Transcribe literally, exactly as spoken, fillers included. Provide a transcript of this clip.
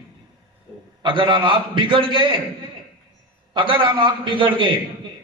अगर हालात बिगड़ गए, अगर हालात बिगड़ गए।